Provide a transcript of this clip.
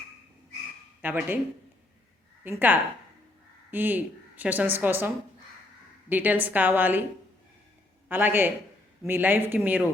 కాబట్టి ఇంకా ఈ సెషన్స్ కోసం డీటెయిల్స్ కావాలి, అలాగే మీ లైఫ్కి మీరు.